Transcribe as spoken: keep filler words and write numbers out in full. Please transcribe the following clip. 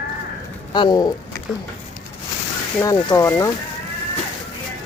อัน นั่นก่อนเนาะ